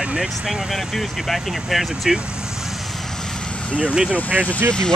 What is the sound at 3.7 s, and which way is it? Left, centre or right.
Speech, centre.